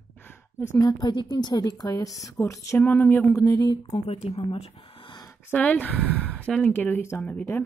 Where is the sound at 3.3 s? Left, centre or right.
Left.